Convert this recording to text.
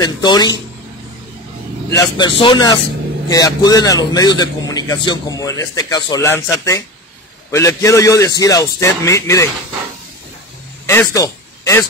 Tentori, las personas que acuden a los medios de comunicación, como en este caso Lánzate, pues le quiero yo decir a usted, mire, esto.